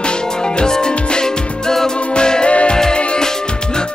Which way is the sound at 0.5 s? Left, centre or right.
Left.